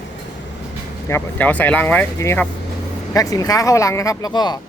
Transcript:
นี่ครับจะเอาใส่ลังไว้ทีนี้ครับ แพ็คสินค้าเข้าลังนะครับ แล้วก็